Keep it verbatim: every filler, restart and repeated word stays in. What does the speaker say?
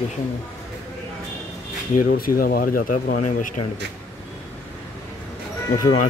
है। ये रोड सीधा बाहर जाता है पुराने बस स्टैंड पे, और फिर वहाँ।